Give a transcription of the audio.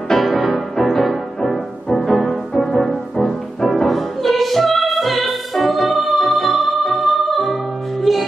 Ни счастье сон, ни.